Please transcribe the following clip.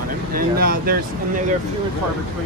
And they're few and far between.